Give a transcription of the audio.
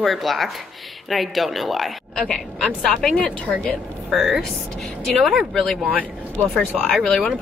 Black, and I don't know why. Okay, I'm stopping at Target first. Do you know what I really want? Well, first of all, I really want to